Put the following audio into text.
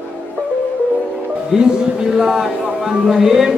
Bismillahirrahmanirrahim.